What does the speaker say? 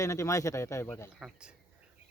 ना ते माझ्या शेतात येत आहे बघायला. अच्छा.